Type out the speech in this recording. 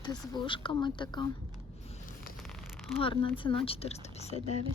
З вушками така. Гарна ціна 459.